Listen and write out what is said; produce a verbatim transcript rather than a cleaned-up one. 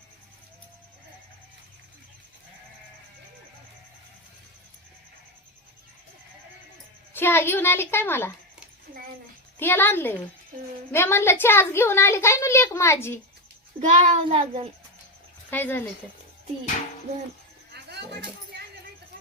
चहा घेऊन आली काय मला? नाही नाही. तेल आणलंय होय. मी म्हणलं चहाच घेऊन आली काय नु लेक माझी. गाळावं लागन. काय झालं तर? ती.